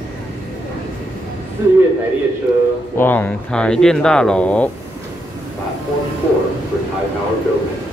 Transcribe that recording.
4月台列车往台电大楼。 Platform 4 for Taipower Building.